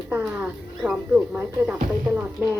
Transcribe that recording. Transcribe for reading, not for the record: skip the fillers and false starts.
ตา พร้อมปลูกไม้ประดับไปตลอดแน